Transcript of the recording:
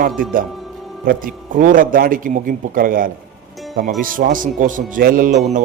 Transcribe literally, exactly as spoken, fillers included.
ప్రార్థిద్దాం. ప్రతి క్రూర దాడికి ముగింపు కలగాలి. తమ విశ్వాసం కోసం జైళ్ళల్లో ఉన్న.